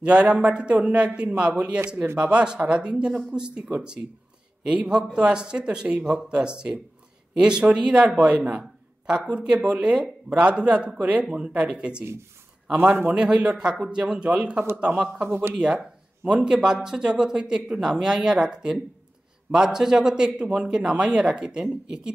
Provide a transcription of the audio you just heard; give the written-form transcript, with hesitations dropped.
জয়রামবাটিতে অন্য একদিন মা বলিয়াছিলেন, বাবা সারাদিন যেন কুস্তি করছি, এই ভক্ত আসছে তো সেই ভক্ত আসছে, এ শরীর আর বয় না। ঠাকুরকে বলে রাধু রাধু করে মনটা রেখেছি। আমার মনে হইল ঠাকুর যেমন জল খাবো তামাক খাবো বলিয়া মনকে বাহ্য জগৎ হইতে একটু নামাইয়া রাখতেন, বাহ্য জগতে একটু মনকে নামাইয়া রাখিতেন, একই।